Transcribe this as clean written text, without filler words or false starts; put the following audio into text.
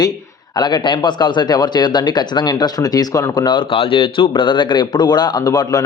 అలాగే timepass calls అయితే ఎవరు చేయొద్దండి. ఖచ్చితంగా ఇంట్రెస్ట్ ఉండి తీసుకోవాలనుకున్నవారు కాల్ చేయొచ్చు. బ్రదర్ దగ్గర ఎప్పుడు కూడా అందుబాటులో.